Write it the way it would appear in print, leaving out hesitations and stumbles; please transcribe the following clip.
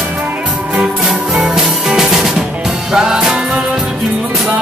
Try to learn to do a lot.